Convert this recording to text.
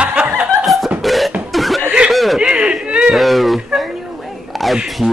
Hey. Why are you awake? I pee.